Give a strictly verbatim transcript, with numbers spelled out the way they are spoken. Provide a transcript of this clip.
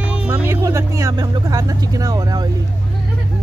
Mummy ये खोल सकती हैं यहाँ पे, हम लोग का हाथ ना चिकना हो रहा है, ऑयली।